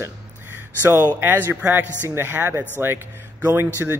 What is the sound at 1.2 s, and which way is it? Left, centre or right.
Speech, right.